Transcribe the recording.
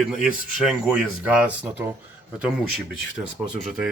Jest sprzęgło, jest gaz, no to musi być w ten sposób, że to